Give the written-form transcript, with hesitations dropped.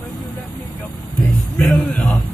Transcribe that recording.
When you let me go, Bismillah.